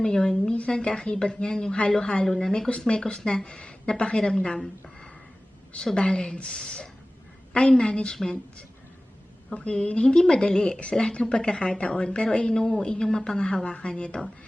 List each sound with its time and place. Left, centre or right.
0.0 s a woman's voice: left
6.0 s a woman's voice: left
9.6 s a woman's voice: left